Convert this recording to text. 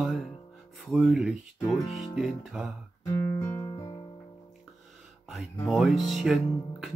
Fröhlich durch den Tag. Ein Mäuschen.